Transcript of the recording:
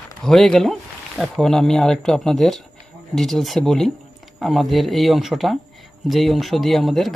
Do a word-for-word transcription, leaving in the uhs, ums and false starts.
হয়ে গেল। এখন আমি আরেকটু আপনাদের ডিটেলসে বলি। আমাদের এই অংশটা, যেই অংশ দিয়ে আমাদের।